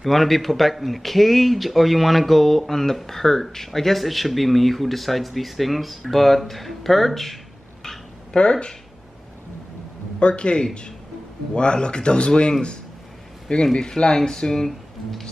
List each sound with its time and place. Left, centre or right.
0.0 s speech: centre
8.3 s speech: left
10.1 s speech: left
13.7 s speech: left